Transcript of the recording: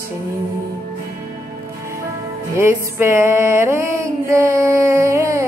Espera em Deus.